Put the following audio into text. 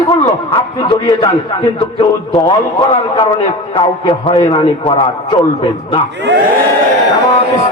করলো, আপনি জড়িয়ে যান, কিন্তু কেউ দল করার কারণে কাউকে হয়রানি করা চলবে না। জামাত।